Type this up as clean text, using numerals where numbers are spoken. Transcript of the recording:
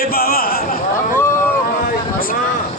બાવા.